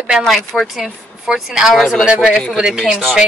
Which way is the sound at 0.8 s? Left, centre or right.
Centre.